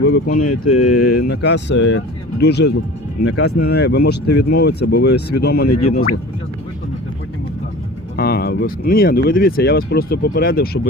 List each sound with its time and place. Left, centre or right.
0.0 s speech: left
0.4 s speech: left
1.2 s speech: left
3.2 s speech: left
3.6 s speech: left
8.1 s speech: left